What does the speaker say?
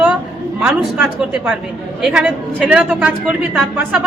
মানুষ কাজ করতে পারবে। এখানে ছেলেরা তো কাজ করবে, তার পাশাপাশি।